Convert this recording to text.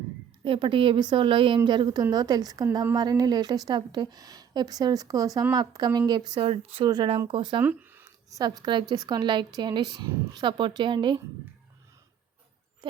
రేపటి ఎపిసోడ్లో ఏం జరుగుతుందో తెలుసుకుందాం. మరిన్ని లేటెస్ట్ ఎపిసోడ్స్ కోసం, అప్కమింగ్ ఎపిసోడ్ చూడడం కోసం సబ్స్క్రైబ్ చేసుకొని లైక్ చేయండి, సపోర్ట్ చేయండి.